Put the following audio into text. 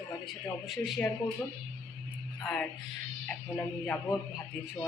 তোমাদের সাথে অবশ্যই শেয়ার করব। আর এখন আমি যাবো ভাতে জল।